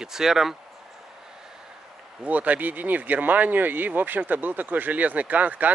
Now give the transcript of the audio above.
Офицером. Вот, объединив Германию, и, в общем-то, был такой железный